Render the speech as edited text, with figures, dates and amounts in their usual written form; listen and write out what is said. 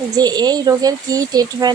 যে এই রোগের কি ট্রিটমেন্ট।